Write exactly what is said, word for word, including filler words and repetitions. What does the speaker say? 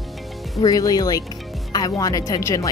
really like I want attention, like.